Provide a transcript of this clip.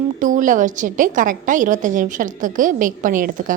2ல் வச்சுட்டு கரெக்டாக 25 நிமிஷத்துக்கு பேக் பண்ணி எடுத்துக்கோங்க.